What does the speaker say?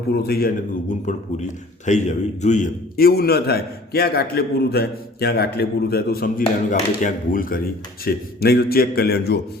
પૂરો થઈ જાય ને તો દુગુણ પણ પૂરી થઈ જવી જોઈએ. એવું ન થાય ક્યાંક આટલે પૂરું થાય, ક્યાંક આટલે પૂરું થાય, તો સમજી લેવાનું કે આપણે ક્યાંક ભૂલ કરી છે. નહીં તો ચેક કરી લેવાનું. જુઓ.